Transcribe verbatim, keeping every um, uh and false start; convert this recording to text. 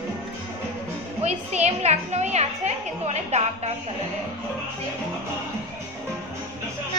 ওই সেম লখনৌই আছে, কিন্তু অনেক ডার্ক ডার্ক কালারের।